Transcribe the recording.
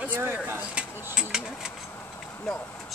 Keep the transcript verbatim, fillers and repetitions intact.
Erica, is she here? No.